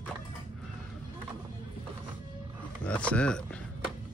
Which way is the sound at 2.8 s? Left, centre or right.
Centre.